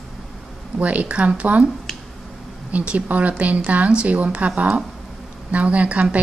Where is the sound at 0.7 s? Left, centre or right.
Right.